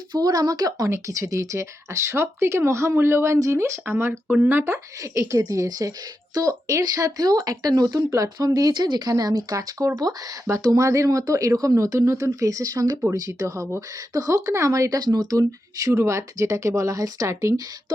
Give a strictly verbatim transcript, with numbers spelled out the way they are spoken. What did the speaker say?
Four আমাকে অনেক কিছু দিয়েছে, আর সব থেকে মহামূল্যবান জিনিস আমার কন্যাটা এঁকে দিয়েছে। তো এর সাথেও একটা নতুন প্ল্যাটফর্ম দিয়েছে যেখানে আমি কাজ করব বা তোমাদের মতো এরকম নতুন নতুন ফেসের সঙ্গে পরিচিত হব। তো হোক না আমার এটা নতুন শুরুয়াত, যেটাকে বলা হয় স্টার্টিং। তো।